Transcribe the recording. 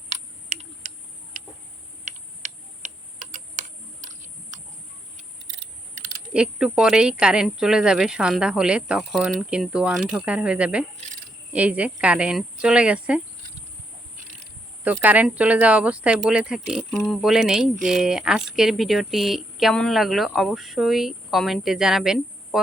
একটু পরেই কারেন্ট চলে যাবে সন্ধ্যা হলে, তখন কিন্তু অন্ধকার হয়ে যাবে। এই যে কারেন্ট চলে গেছে। তো কারেন্ট চলে যাওয়া অবস্থায় বলে নেই যে আজকের ভিডিওটি কেমন লাগলো অবশ্যই কমেন্টে জানাবেন।